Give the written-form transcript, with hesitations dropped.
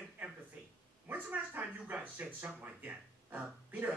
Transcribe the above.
Empathy. When's the last time you guys said something like that? Peter,